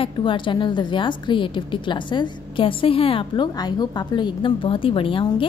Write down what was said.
Back to our channel Divya's creativity classes. कैसे हैं आप लोग? I hope आप लोग एकदम बहुत ही बढ़िया होंगे।